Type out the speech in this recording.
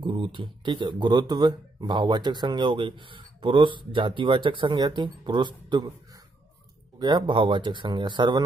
गुरु थी, ठीक है। गुरुत्व भाववाचक संज्ञा हो गई। पुरुष जातिवाचक संज्ञा थी, पुरुष हो गया भाववाचक संज्ञा।